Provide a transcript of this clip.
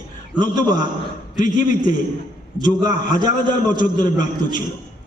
নতুবা পৃথিবীতে যোগা হাজার হাজার বছর ধরে ব্রাত্য ছিল।